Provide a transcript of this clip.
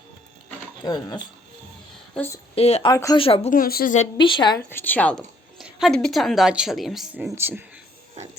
Gördünüz. Arkadaşlar, bugün size bir şarkı çaldım. Hadi bir tane daha çalayım sizin için.